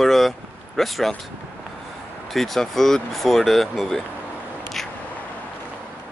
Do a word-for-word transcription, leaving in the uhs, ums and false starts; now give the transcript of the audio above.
For a restaurant to eat some food before the movie.